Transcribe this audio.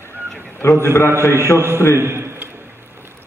Drodzy bracia i siostry,